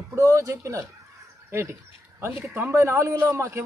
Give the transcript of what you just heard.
ఎప్పుడో చెప్పినారు ఏంటి. అందుకే 94లో మాకు.